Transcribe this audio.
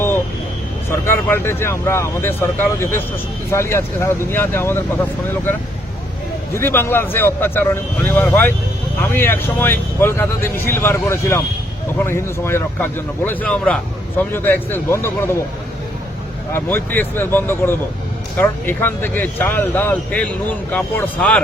সরকার পাল্টেছে, আমাদের সরকারও যথেষ্ট শক্তিশালী। আজকে সারা দুনিয়াতে আমাদের কথা শোনে লোকেরা। যদি বাংলাদেশে অত্যাচার অনিবার্য হয়, আমি একসময় কলকাতাতে মিছিল বার করেছিলাম ওখানে হিন্দু সমাজের রক্ষার জন্য। বলেছিলাম আমরা সমঝোতা এক্সপ্রেস বন্ধ করে দেবো আর মৈত্রী এক্সপ্রেস বন্ধ করে দেবো, কারণ এখান থেকে চাল, ডাল, তেল, নুন, কাপড়, সার।